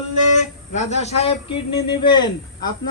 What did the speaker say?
বললে রাজা সাহেব কিডনি নেবেন। আপনার।